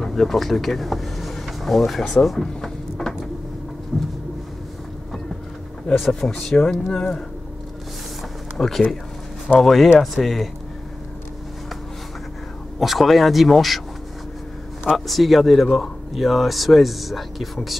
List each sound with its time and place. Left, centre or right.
0.0 s speech: centre
2.0 s drawer open or close: centre
3.9 s a man's voice: centre
6.5 s a man's voice: centre
8.5 s a man's voice: centre
12.7 s speech: centre
15.0 s speech: centre